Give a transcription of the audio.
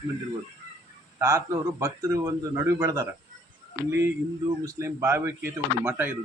ಇರ್ಬೋದು. ತಾತನವರು ಭಕ್ತರು ಒಂದು ನಡುವೆ ಬೆಳೆದಾರ. ಇಲ್ಲಿ ಹಿಂದೂ ಮುಸ್ಲಿಂ ಭಾವೈಕ್ಯತೆ ಒಂದು ಮಠ ಇದು.